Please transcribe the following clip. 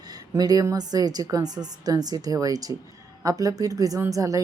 मीडियमच याची कन्सिस्टन्सी ठेवायची. आपलं पीठ भिजवून झालं.